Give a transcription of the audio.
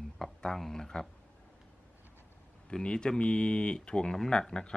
ปรับตั้งนะครับ ตัวนี้จะมีถ่วงน้ำหนักนะค